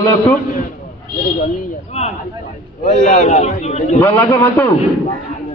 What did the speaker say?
একটু জল লাগবে মান্তু।